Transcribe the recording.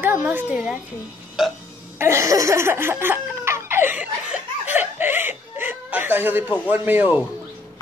Got mustard, actually. I thought he only put one mayo.